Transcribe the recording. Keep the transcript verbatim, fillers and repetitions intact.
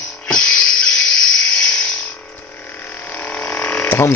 The hums.